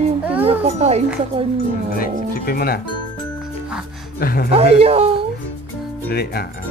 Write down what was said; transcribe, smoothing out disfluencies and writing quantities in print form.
Yung pinapakain sa kanya. Dali, sipsipin mo na. Ayaw! Dali, ah.